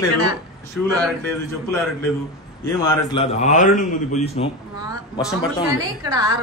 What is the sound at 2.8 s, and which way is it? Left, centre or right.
A man's voice, centre.